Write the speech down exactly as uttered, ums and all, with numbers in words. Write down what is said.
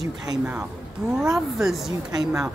You came out. Brothers, you came out.